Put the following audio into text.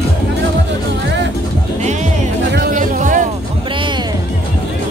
¡Hombre!